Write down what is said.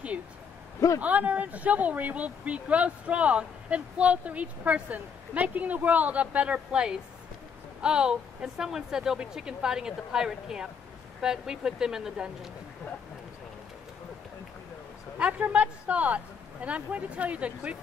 Cute. Honor and chivalry will grow strong and flow through each person, making the world a better place. Oh, and someone said there'll be chicken fighting at the pirate camp, but we put them in the dungeon. After much thought, and I'm going to tell you the quick